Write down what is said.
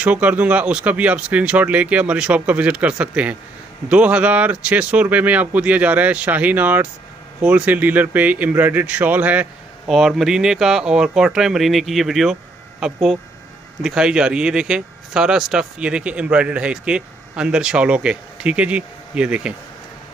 Show कर दूंगा, उसका भी आप स्क्रीनशॉट लेके हमारी शॉप का विज़िट कर सकते हैं। 2600 रुपये में आपको दिया जा रहा है। शाहीन arts wholesale dealer पे एम्ब्रॉयडर्ड शॉल है और मरीने का और कॉटरा मरीने की ये वीडियो आपको दिखाई जा रही है। ये देखें सारा स्टफ़, ये देखें एम्ब्रॉयडर्ड है इसके अंदर शॉलों के, ठीक है जी। ये देखें।